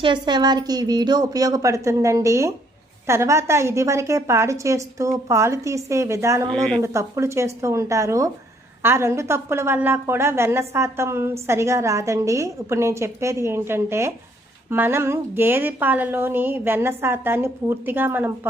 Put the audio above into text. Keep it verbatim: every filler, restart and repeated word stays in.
చేసేవారికి ఈ వీడియో ఉపయోగపడుతుందండి. తర్వాత ఇదివరకే పాడి చేస్తూ పాలు తీసే విధానంలో రెండు తప్పులు చేస్తూ ఉంటారు. ఆ రెండు తప్పుల వల్ల కూడా వెన్న శాతం సరిగా రాదండి. ఇప్పుడు నేను చెప్పేది ఏంటంటే, మనం గేదె పాలలోని వెన్న శాతాన్ని పూర్తిగా మనం.